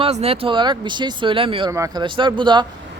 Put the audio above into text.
Net olarak bir şey söylemiyorum arkadaşlar. Bu da